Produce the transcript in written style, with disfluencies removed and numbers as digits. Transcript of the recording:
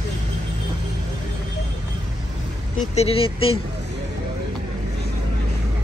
Ti, ti, ti, ti.